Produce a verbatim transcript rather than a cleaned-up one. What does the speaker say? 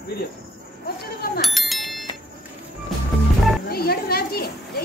Video.